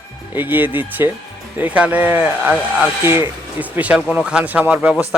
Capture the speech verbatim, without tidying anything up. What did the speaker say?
এগিয়ে দিচ্ছে। তো এখানে আর- আর কি স্পেশাল কোনো খানসামার ব্যবস্থা।